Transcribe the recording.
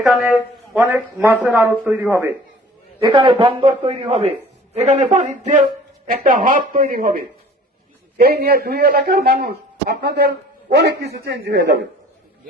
এখানে অনেক মাছের আড়ত তৈরি হবে, এখানে বন্দর তৈরি হবে, এখানে বাণিজ্যের একটা হাব তৈরি হবে। এই নিয়ে দুই এলাকার মানুষ আপনাদের অনেক কিছু চেঞ্জ হয়ে যাবে।